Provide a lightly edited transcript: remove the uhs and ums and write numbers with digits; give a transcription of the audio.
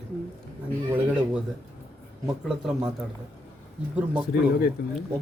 ನಾನು ಒಳಗಡೆ ಹೋದೆ, ಮಕ್ಕಳ ಹತ್ರ ಮಾತಾಡಿದೆ. ಇಬ್ಬರು ಮಕ್ಕಳು.